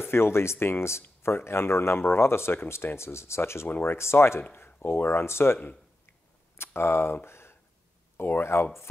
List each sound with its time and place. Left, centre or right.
0.0 s speech: left
3.6 s speech: left
4.6 s speech: left
6.6 s speech: left
7.2 s a sound: left
8.2 s speech: left